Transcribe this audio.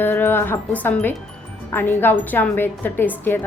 तर हापूस आंबे आणि गावचे आंबे आहेत तर टेस्टी आहेत.